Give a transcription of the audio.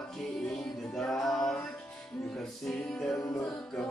In the dark, you can see the look of.